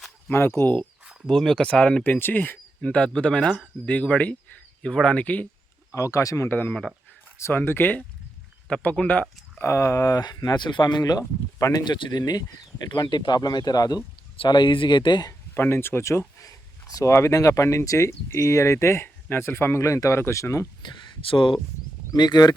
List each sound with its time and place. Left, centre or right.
0.3 s speech: left
0.6 s speech: left
1.3 s speech: centre
2.0 s speech: left
5.9 s speech: left
6.5 s speech: left
8.8 s speech: centre
9.6 s speech: left
10.2 s speech: left
13.0 s speech: left
14.5 s speech: left
15.5 s speech: left
17.1 s speech: left
22.1 s speech: left